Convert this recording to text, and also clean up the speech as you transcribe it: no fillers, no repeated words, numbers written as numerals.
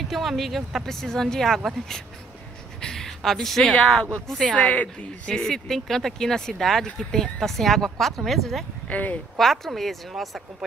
Tem uma amiga que tá precisando de água, né? A bichinha. Sem água, com sem sede. Água. Tem canto aqui na cidade que tá sem água há 4 meses, né? É. 4 meses. Nossa, companheira.